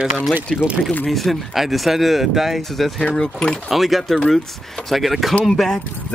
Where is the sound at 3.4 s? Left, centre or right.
Left.